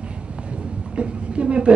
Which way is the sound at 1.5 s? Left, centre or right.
Right.